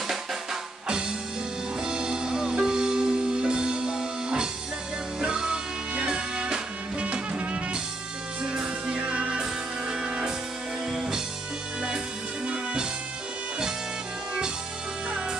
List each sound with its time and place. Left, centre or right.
0.1 s drum: centre
0.8 s music: centre
9.4 s music: centre